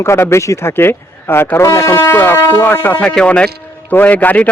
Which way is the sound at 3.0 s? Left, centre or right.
Centre.